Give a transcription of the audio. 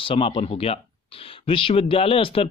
समापन हो गया। विश्वविद्यालय स्तर।